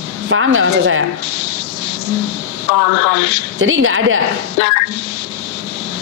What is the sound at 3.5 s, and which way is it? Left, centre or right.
Speech, right.